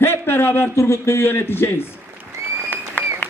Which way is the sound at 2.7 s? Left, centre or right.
Left.